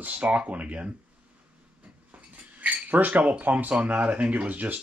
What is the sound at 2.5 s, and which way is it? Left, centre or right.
Cutlery, right.